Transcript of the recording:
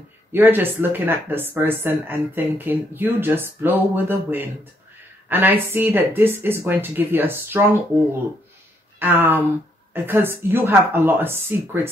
You're just looking at this person and thinking, you just blow with the wind. And I see that this is going to give you a strong hold, because you have a lot of secrets.